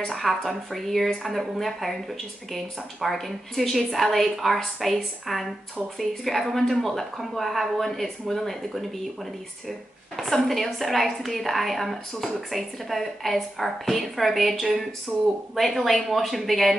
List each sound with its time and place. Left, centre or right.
0.1 s a woman's voice: centre
15.1 s speech: centre
15.5 s a woman's voice: centre